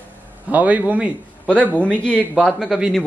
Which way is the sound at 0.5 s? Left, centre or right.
Centre.